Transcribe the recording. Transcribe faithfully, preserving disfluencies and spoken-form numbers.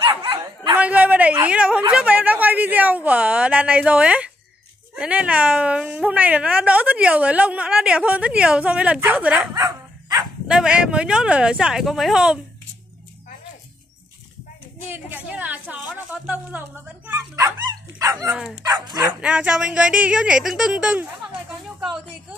Mọi người mà để ý là hôm trước bọn em đã quay video của đàn này rồi ấy. Thế nên là hôm nay là nó đã đỡ rất nhiều rồi, lông nó đã đẹp hơn rất nhiều so với lần trước rồi đấy. Đây bọn em mới nhốt ở trại có mấy hôm. Nhìn kiểu như là chó nó có tông rồng nó vẫn khác đúng không? À. Nào chào mọi người đi, kiểu nhảy tưng tưng tưng. Nếu mọi người có nhu cầu thì cứ.